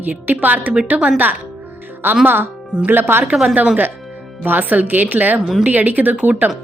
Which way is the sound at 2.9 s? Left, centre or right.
Right.